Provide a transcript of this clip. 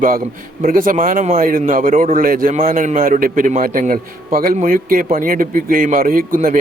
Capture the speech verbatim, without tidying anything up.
വിഭാഗം. മൃഗസമാനമായിരുന്നു അവരോടുള്ള യജമാനന്മാരുടെ പെരുമാറ്റങ്ങൾ. പകൽ മുഴുക്കെ പണിയെടുപ്പിക്കുകയും അർഹിക്കുന്ന.